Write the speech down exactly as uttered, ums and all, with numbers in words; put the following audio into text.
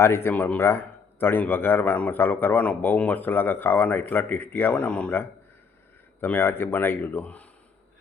આ રીતે મમરા તળીને વઘાર મસાલો કરવાનો, બહુ મસ્ત લાગે ખાવાના, એટલા ટેસ્ટી આવે ને મમરા. તમે આ રીતે બનાવી જોજો.